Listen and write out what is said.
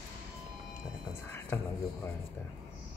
약간 살짝 남기고 팔아야겠다.